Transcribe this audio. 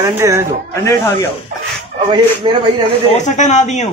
अंडे रहने दो, अंडे उठा के आओ। अब भाई मेरा भाई रहने दे। हो सकता है ना दिए।